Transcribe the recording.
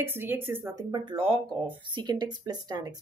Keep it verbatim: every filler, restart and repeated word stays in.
X dx is nothing but log of secant x plus tan x.